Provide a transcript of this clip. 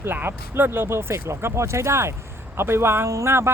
หราเลิศเลอ perfect หรอกก็พอใช้ได้ เอาไปวางหน้าบ้าน